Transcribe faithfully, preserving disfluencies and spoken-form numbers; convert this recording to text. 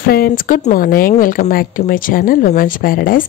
Friends, good morning. Welcome back to my channel Women's Paradise.